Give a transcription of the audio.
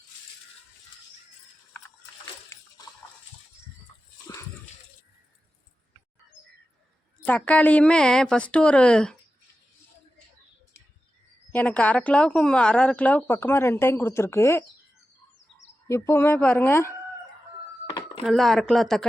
தக்காளியுமே first ஒரு எனக்கு அரை கிலோவுக்கு அரை அரை கிலோவுக்கு பக்கமாக 2 டைம் கொடுத்துருக்கு. இப்போவுமே பாருங்கள், நல்லா அரை கிலோ தக்காளி.